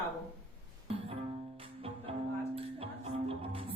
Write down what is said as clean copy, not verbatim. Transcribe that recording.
Будьте уважні, наступний.